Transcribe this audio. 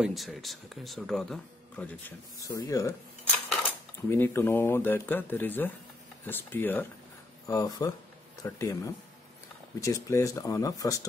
Coincides. Okay, so draw the projection. So here we need to know that there is a sphere of 30 mm which is placed on a frustum.